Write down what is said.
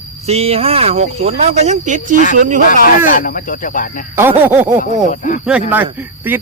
4560 แล้วก็ยังติด 40 อยู่คือเก่า อาจารย์เอามาจดจักบาทนะ โอ้โห ยังไงติด